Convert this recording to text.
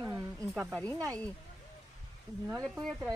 Incaparina y no le pude traer.